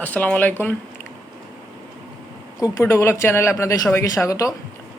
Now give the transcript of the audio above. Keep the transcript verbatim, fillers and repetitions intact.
আসসালামু আলাইকুম, cook food blog চ্যানেলে আপনাদের সবাইকে স্বাগত।